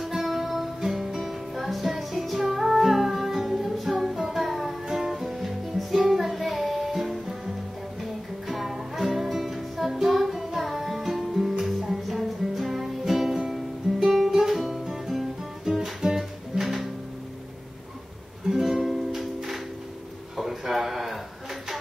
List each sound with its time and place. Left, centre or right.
0.0 s music: centre
14.1 s guitar: centre
18.5 s music: centre
20.3 s a sound: centre